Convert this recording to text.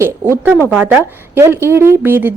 ಉತ್ತಮವಾದ ಎಲ್ಇಡಿ ಬೀದಿ.